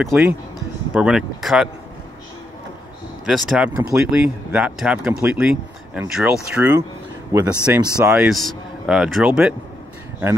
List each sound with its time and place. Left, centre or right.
0.0 s speech: centre
3.3 s speech: centre